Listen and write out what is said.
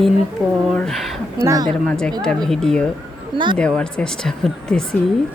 দিন পর আপনাদের মাঝে একটা ভিডিও দেওয়ার চেষ্টা করতেছি।